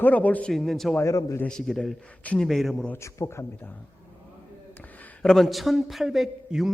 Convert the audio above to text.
걸어볼 수 있는 저와 여러분들 되시기를 주님의 이름으로 축복합니다. 여러분, 1806